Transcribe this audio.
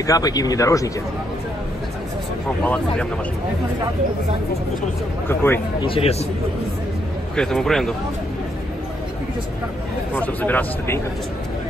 Пикапы и внедорожники. Вон палатка прямо на машине. Какой интерес к этому бренду. Можно забираться ступенька.